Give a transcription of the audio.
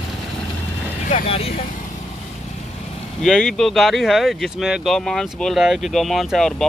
गाड़ी है, यही वो गाड़ी है जिसमें गौ मांस बोल रहा है कि गौ मांस है और।